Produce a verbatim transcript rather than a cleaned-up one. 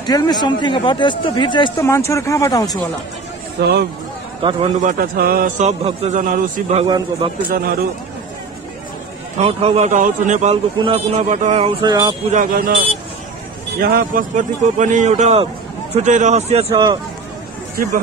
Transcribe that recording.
Tell me something about यस्तो भिड छ, यस्तो मान्छेहरू कहाँबाट आउँछ होला? सब काठमाडौँबाट छ, सब भक्तजनहरू, शिव भगवानको भक्तजनहरू ठाउँ ठाउँबाट आउँछ, नेपालको कुना कुनाबाट आउँछ यहाँ पूजा गर्न। यहाँ पशुपतिको पनि एउटा छुट्टै रहस्य छ। शिव।